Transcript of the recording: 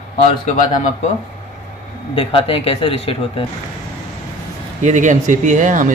और उसके बाद हम आपको दिखाते हैं कैसे रीसेट होता है। ये देखिए MCB है, हम।